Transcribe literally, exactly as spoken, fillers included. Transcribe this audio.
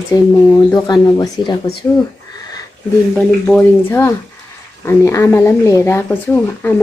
चाहिँ म दोकानमा बसिरहेको छु। दिन पनि बोरिङ छ अनि आमालाई पनि लिएर आएको छु। आमा।